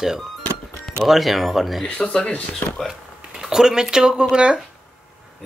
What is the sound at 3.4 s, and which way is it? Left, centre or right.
Speech, centre.